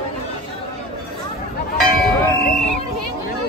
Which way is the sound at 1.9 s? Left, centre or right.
Left.